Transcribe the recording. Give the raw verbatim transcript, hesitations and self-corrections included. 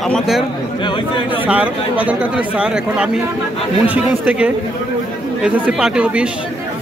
আমাদের sir Obaidul Quader sir, এখন আমি মুন্সিগঞ্জ থেকে এসেছি পার্টি অফিস।